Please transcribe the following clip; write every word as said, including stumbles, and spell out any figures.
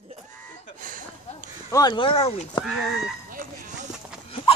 Come on, where are we? Spear.